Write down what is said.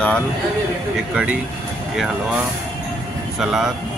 दाल, ये कढ़ी, ये हलवा, सलाद।